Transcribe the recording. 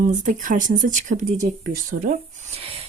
Karşınıza çıkabilecek bir soru.